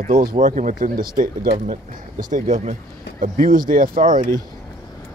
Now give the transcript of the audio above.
Those working within the state government abuse their authority.